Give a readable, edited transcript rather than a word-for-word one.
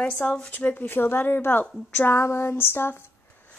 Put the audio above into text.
Myself to make me feel better about drama and stuff.